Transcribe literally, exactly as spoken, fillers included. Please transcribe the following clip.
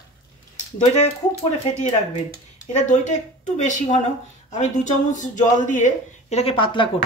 দইটাকে খুব করে ফেটিয়ে রাখবেন। এটা দইটা একটু বেশি ঘন, আমি দু চামচ জল দিয়ে এটাকে পাতলা করব।